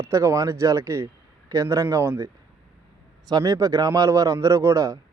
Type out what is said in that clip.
వర్తక వాణిజ్యాలకి కేంద్రంగా ఉంది. సమీప గ్రామాల వారు అందరూ కూడా.